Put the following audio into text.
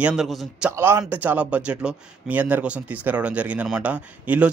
మీ అందరి కోసం చాలా అంటే చాలా బడ్జెట్లో మీ అందరి కోసం తీసుకురావడం జరిగిందనమాట. ఇల్లు.